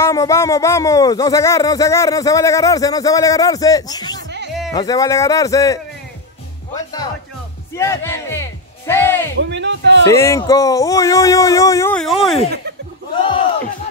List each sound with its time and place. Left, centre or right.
0.0 s speech: centre
7.7 s speech: centre
9.4 s a man's voice: right
10.0 s speech: centre
13.1 s a sound: centre